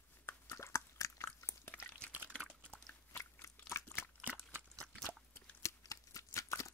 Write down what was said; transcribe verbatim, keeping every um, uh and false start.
(no speech)